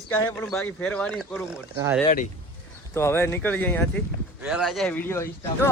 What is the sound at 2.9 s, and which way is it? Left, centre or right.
A man's voice, centre.